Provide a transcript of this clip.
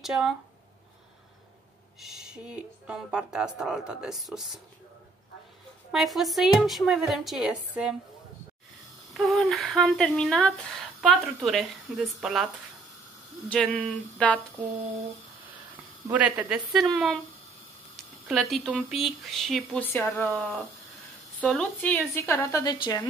Și în partea asta alta de sus. Mai fâsâim și mai vedem ce iese. Bun, am terminat 4 ture de spălat, gen dat cu burete de sârmă, clătit un pic și pus iar soluție. Eu zic că arată decent.